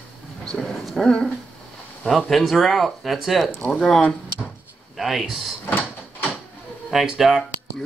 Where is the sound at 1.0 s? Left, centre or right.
Left.